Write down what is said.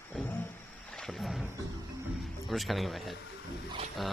Right? 25. I'm just counting in my head.